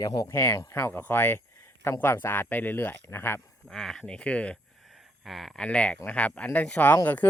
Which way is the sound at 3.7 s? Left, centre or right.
Centre.